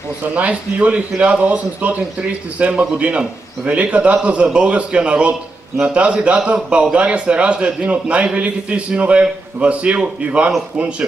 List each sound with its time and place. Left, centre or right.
0.3 s a man's voice: right